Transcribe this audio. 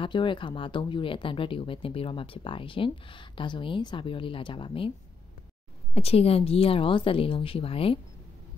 ပြောတဲ့အခါမှာအသုံးပြုတဲ့အသံထွက်တွေကိုပဲသင်ပေးတော့မှာဖြစ်ပါတယ်ရှင်။ဒါဆိုရင်စပြီးတော့လေ့လာကြပါမယ်။အခြေခံဗျည်းကတော့14လုံးရှိပါတယ်။